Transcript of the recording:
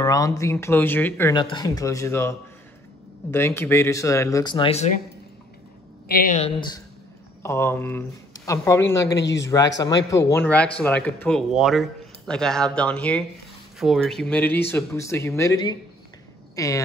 Around the enclosure, or not the enclosure, the incubator, so that it looks nicer. And I'm probably not gonna use racks. I might put one rack so that I could put water like I have down here for humidity, so it boosts the humidity. And